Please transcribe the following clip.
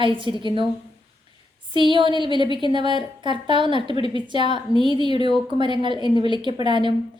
അയച്ചിരിക്കുന്നു. സിയോനിൽ വിലപിക്കുന്നവർ കർത്താവ് നട്ടുപിടിപ്പിച്ച നീതിയുടെ ഓക്കുമരങ്ങൾ എന്ന് വിളിക്കപ്പെടാനും.